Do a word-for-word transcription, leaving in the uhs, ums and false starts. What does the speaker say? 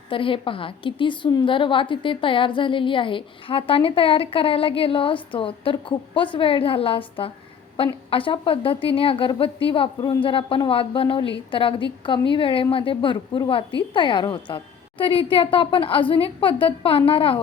तर हे पहा, किती सुंदर वात इथे तयार झालेली आहे. हाताने तयार करायला गेलो असतो तर खूपच वेळ झाला असता, पण अशा पद्धतीने अगरबत्ती वापरून जर आपण वात बनवली तर अगदी कमी वेळेमध्ये भरपूर वाती तयार होतात. तर इथे आता आपण अजून एक पद्धत पाहणार आहोत.